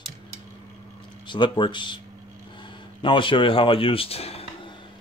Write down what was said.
So that works. Now I'll show you how I used.